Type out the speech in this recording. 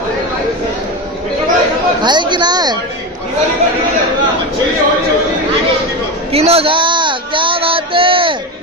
आहे की नाही? किनो जा, क्या बात है.